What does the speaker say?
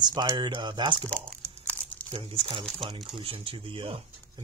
Inspired basketball. I think it's kind of a fun inclusion to the.